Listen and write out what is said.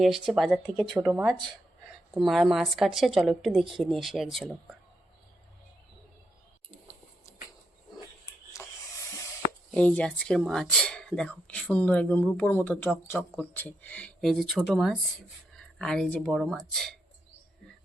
এসছে বাজার থেকে ছোট মাছ, তো মা মাছ কাটছে, চলো একটু দেখিয়ে নিয়ে এসে এক ঝলক। এই যে আজকের মাছ দেখো কি সুন্দর, একদম রূপোর মতো চকচক করছে। এই যে ছোট মাছ আর এই যে বড় মাছ।